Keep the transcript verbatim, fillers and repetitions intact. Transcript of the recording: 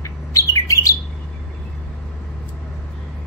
(no speech)